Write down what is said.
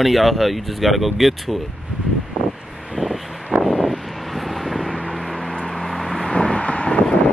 Money out here, you just gotta go get to it.